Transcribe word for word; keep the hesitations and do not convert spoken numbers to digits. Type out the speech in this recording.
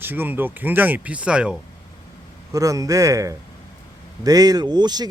지금도 굉장히 비싸요. 그런데 내일 오십.